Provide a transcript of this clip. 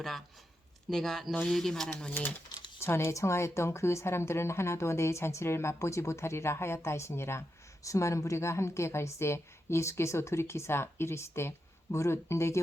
내가 너희에게 말하노니 전에 청하였던 그 사람들은 하나도 내 잔치를 맛보지 못하리라 하였다 하시니라. 수많은 무리가 함께 갈새 예수께서 돌이키사 이르시되 무릇 내게.